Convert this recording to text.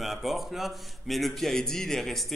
Importe là, mais le PID, il est resté.